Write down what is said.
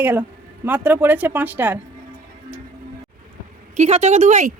গেল, মাত্র পড়েছে 5টার। কি খাচ্ছ গো দুভাই?